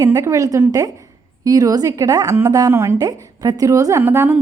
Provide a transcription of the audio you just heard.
కిందకి వెళ్తుంటే ఈరోజు ఇక్కడ అన్నదానం అంటే ప్రతిరోజు అన్నదానం.